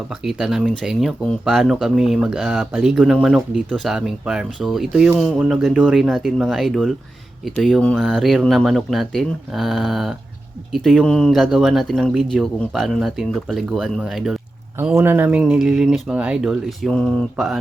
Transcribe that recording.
Papakita namin sa inyo kung paano kami magpaligo ng manok dito sa aming farm. So ito yung unagandori natin, mga idol. Ito yung rare na manok natin. Ito yung gagawa natin ng video kung paano natin ito paliguan, mga idol. Ang una naming nililinis, mga idol, is yung paa.